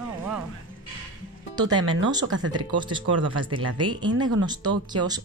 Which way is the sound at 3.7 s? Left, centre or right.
Centre.